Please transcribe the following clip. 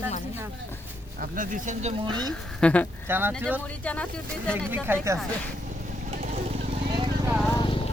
আপনি দিছেন যে মুড়ি চানাচুর, মুড়ি চানাচুর দিছেন, এগুলি খাইতে আছে।